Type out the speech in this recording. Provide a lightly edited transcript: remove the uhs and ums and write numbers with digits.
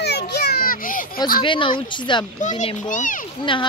Ҳозир бена ӯ чиза бинем бо. Ина.